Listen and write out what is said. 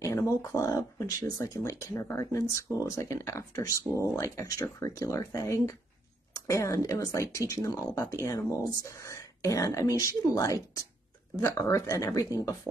Animal club when she was like in like kindergarten in school. It was like an after school, like extracurricular thing. And it was like teaching them all about the animals. And I mean, she liked the earth and everything before.